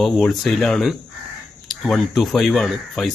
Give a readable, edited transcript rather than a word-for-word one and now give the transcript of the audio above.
ഹോൾസെയിലാണ്, 1 to 5 ആണ്. 5.